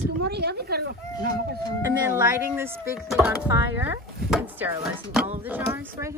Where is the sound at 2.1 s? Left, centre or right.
Centre.